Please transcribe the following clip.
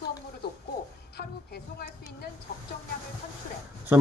업무를 돕고 하루 배송할 수 있는 적정량을 산출해.